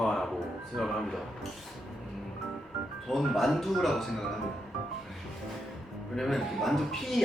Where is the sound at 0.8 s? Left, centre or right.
Left.